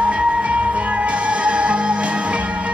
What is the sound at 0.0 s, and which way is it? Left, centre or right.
Music, right.